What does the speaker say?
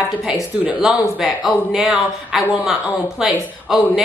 To pay student loans back. Oh, now I want my own place. Oh,